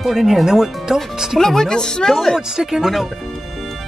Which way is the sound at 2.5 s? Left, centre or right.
Centre.